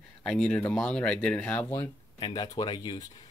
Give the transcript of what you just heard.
I needed a monitor, I didn't have one, and that's what I used.